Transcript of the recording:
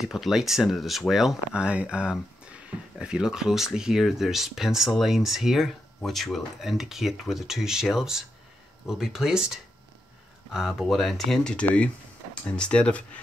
To put lights in it as well. If you look closely here, there's pencil lines here which will indicate where the two shelves will be placed. But what I intend to do, instead of